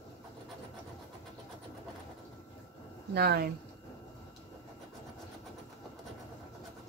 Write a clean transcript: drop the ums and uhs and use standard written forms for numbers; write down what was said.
9.